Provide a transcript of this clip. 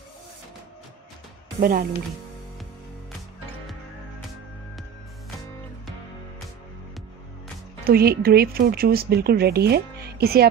बना लूँगी। तो ये grep fruit juice बिल्कुल रेडी है। इसे आप